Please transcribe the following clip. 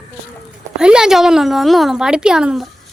എല്ലാം ചുമന്നുണ്ട് വന്നോണം പഠിപ്പിയാണെന്നും.